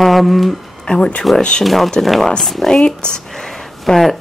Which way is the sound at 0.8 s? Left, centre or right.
Centre.